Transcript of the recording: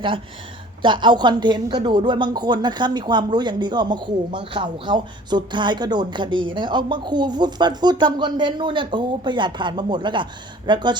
คะ จะเอาคอนเทนต์ก็ดูด้วยบางคนนะคะ มีความรู้อย่างดีก็ออกมาขู่มาเข่าเขาสุดท้ายก็โดนคดีนะคะออกมาขู่ฟุดฟัดฟุดทำคอนเทนต์นู่นเนี่ยโอ้ประหยัดผ่านมาหมดแล้วค่ะแล้วก็